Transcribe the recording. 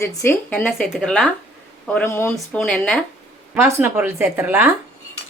எண்ணெய் சேர்த்துக்கலாம். ஒரு 3 ஸ்பூன் எண்ணெய். வாசனை பொருள் சேர்த்துடலாம்.